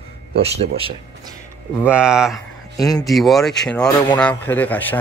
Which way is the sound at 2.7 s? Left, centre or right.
Centre.